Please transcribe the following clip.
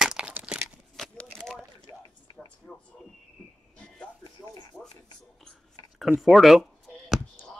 Conforto.